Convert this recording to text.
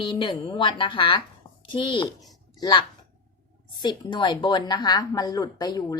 มีหนึ่งงวดนะคะ ที่ หลัก 10 หน่วยบนนะคะ มันหลุดไปอยู่